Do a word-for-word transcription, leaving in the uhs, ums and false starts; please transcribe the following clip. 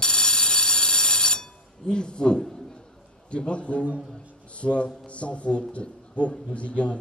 Il faut que Margot soit sans faute pour que nous ayons un